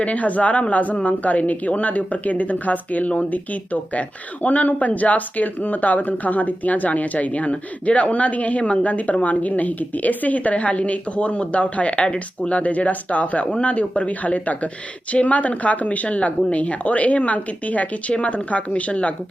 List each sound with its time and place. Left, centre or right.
0.0 s speech: left